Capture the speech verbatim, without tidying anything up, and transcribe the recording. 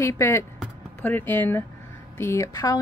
Tape it, put it in the poly.